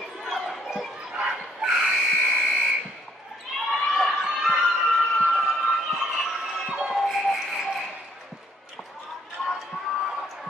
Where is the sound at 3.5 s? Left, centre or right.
Centre.